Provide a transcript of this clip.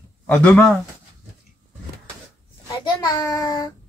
À demain. À demain.